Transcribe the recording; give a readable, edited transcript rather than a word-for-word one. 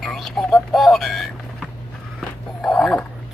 For the body.